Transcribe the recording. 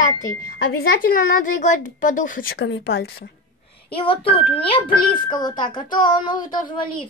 Пятый. Обязательно надо играть подушечками пальца. И вот тут не близко вот так, а то он может развалиться.